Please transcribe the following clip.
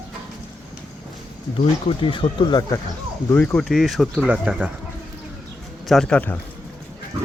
2 কোটি 70 লাখ টাকা, 2 কোটি 70 লাখ টাকা, 4 কাঠা।